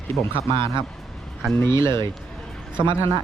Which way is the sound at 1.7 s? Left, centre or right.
Left.